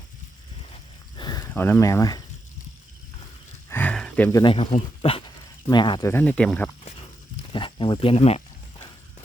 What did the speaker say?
เอาน้ำแม่มา เต็มจนได้ครับผมไปแม่อาจจะท่านได้เต็มครับ ยังไปเปลี่ยนนะแม่